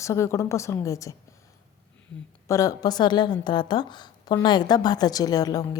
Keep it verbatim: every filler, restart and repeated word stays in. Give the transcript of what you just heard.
सगळीकडून पसरून घ्यायचे. पर पसरल्यानंतर आता पुन्हा एकदा भाताची लेअर लावून.